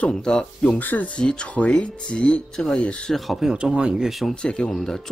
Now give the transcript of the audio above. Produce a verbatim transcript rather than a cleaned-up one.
种的勇士级锤级，这个也是好朋友中华影月兄借给我们的。